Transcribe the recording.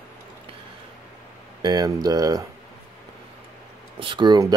And screw them